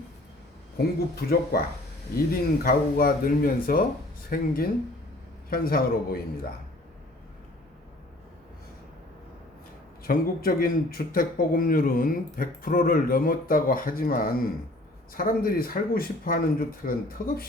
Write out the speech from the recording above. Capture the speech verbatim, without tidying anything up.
공급 부족과 일 인 가구가 늘면서 생긴 현상으로 보입니다. 전국적인 주택 보급률은 백 퍼센트를 넘었다고 하지만 사람들이 살고 싶어하는 주택은 턱없이